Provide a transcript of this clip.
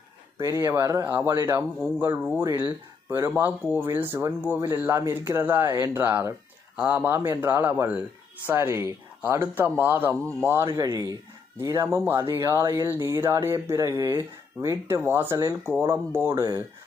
பெரியவர் அவளிடம், உங்கள் ஊரில் பெருமாள் கோவில், சிவன் கோவில் எல்லாம் இருக்கிறதா என்றார். ஆமாம் என்றாள் அவள். சரி, அடுத்த மாதம் மார்கழி. தினமும் அதிகாலையில் நீராடிய பிறகு வீட்டு வாசலில் கோலம் போடு.